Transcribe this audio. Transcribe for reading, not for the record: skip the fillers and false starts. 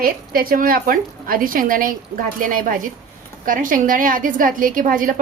त्याच्यामुळे आपण आधी शेंगदाणे घातले नाही भाजीत, कारण शेंगदाणे आधीच घातले की भाजीला.